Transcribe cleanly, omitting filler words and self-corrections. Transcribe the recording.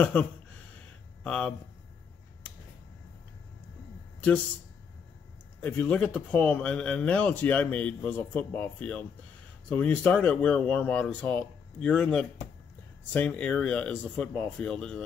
Just if you look at the poem, an analogy I made was a football field. So when you start at Where Warm Waters Halt, you're in the same area as the football field.